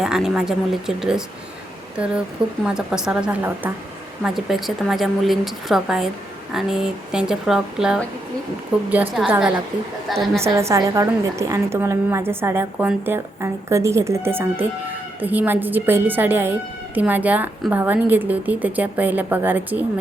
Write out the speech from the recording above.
आणि माझ्या मुलीचे ड्रेस. तर खूप माझा पसारा झाला होता. माझ्यापेक्षा तर माझ्या मुलींचेच फ्रॉक आहेत आणि त्यांच्या फ्रॉकला खूप जास्त जागा लागते. तर मी सगळ्या साड्या काढून घेते आणि तुम्हाला मी माझ्या साड्या कोणत्या आणि कधी घेतल्या ते सांगते. तर ही माझी जी पहिली साडी आहे ती माझ्या भावाने घेतली होती त्याच्या पहिल्या पगाराची.